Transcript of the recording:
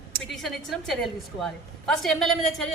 Petition ఇచ్చినాం, చర్యలు తీసుకోవాలి. ఫస్ట్ ఎమ్మెల్యే మీద చర్య.